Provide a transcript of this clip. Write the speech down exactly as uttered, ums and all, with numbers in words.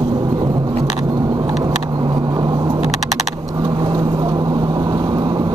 (no speech)